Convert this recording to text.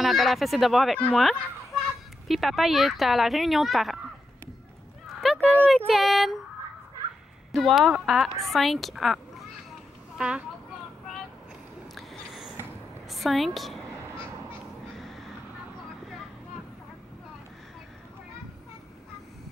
Annabelle a fait ses devoirs avec moi. Puis papa, il est à la réunion de parents. Coucou Étienne! Edouard a 5 ans. 5.